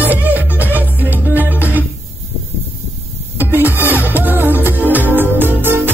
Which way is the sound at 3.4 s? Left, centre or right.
Right.